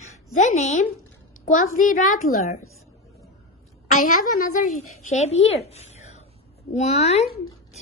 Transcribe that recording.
The name quadrilaterals. I have another shape here. 1,